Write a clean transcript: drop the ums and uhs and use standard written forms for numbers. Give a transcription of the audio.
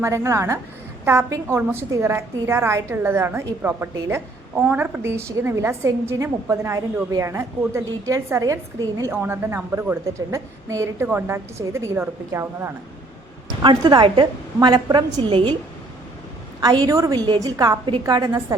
മരങ്ങളാണ്. Tapping almost തീരാറായിട്ടുള്ളതാണ് ഈ പ്രോപ്പർട്ടിയിൽ. Owner പ്രതീക്ഷിക്കുന്ന വില സെന്റിന് 30,000 രൂപയാണ്. കൂടുതൽ ഡീറ്റെയിൽസ് അറിയാൻ സ്ക്രീനിൽ ഓണറുടെ നമ്പർ കൊടുത്തിട്ടുണ്ട്. നേരിട്ട് കോൺടാക്റ്റ് ചെയ്ത് ഡീൽ ഉറപ്പിക്കാവുന്നതാണ്. അടുത്തതായിട്ട് മലപ്പുറം ജില്ലയിൽ അയിരൂർ വില്ലേജിൽ കാപ്പിരിക്കാട് എന്ന സ്ഥലം.